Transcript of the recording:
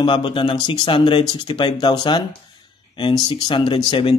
Umabot na ng 665,670.